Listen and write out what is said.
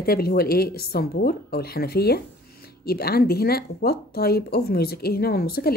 Tap اللي هو الايه؟ الصنبور أو الحنفية. يبقى عندي هنا what type of music، إيه نوع الموسيقى اللي.